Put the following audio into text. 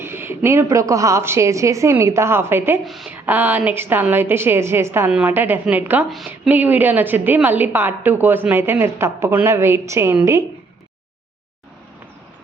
నేను ఇప్పుడు ఒక హాఫ్ షేర్ చేసి మిగతా హాఫ్ అయితే నెక్స్ట్ దానిలో అయితే షేర్ చేస్తాను అనమాట. డెఫినెట్గా మీకు వీడియో నచ్చుద్ది. మళ్ళీ పార్ట్ 2 కోసం అయితే మీరు తప్పకుండా వెయిట్ చేయండి.